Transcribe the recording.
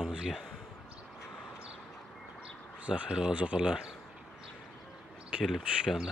Bizga zaxira ozuqalar kelib tushgandi.